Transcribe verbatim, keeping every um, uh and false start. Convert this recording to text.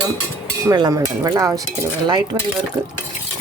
വെള്ളം വേണ്ട, വെള്ളം ആവശ്യത്തിന്. വെള്ളമായിട്ട് വേണ്ടവർക്ക്.